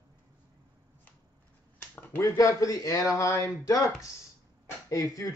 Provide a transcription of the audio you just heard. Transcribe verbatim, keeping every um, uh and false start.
We've got for the Anaheim Ducks, a future.